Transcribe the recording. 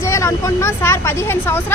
చేయాలనుకుంటున్నాం సార్. 15 సంవత్సరాలు.